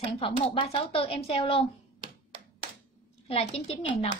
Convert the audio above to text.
Sản phẩm 1364 em sale luôn là 99.000 đồng.